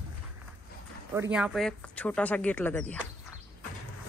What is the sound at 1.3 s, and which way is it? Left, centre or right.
Speech, centre.